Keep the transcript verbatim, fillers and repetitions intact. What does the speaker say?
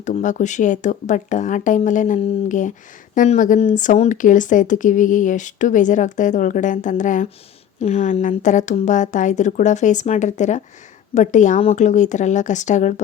ತುಂಬ ಖುಷಿ ಆಯಿತು. ಬಟ್ ಆ ಟೈಮಲ್ಲೇ ನನಗೆ ನನ್ನ ಮಗನ ಸೌಂಡ್ ಕೇಳಿಸ್ತಾ ಇತ್ತು ಕಿವಿಗೆ. ಎಷ್ಟು ಬೇಜಾರಾಗ್ತಾಯಿತ್ತು ಒಳಗಡೆ ಅಂತಂದರೆ, ನಂತರ ತುಂಬ ತಾಯ್ದಿರು ಕೂಡ ಫೇಸ್ ಮಾಡಿರ್ತೀರ. ಬಟ್ ಯಾವ ಮಕ್ಳಿಗೂ ಈ ಥರ ಎಲ್ಲ ಕಷ್ಟಗಳು.